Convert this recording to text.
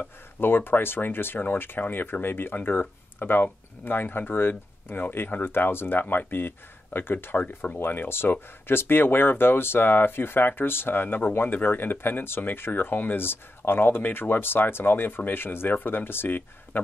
Lower price ranges here in Orange County, if you're maybe under about 900, 800,000, that might be a good target for millennials. So just be aware of those few factors. Number one, they're very independent, so make sure your home is on all the major websites and all the information is there for them to see. Number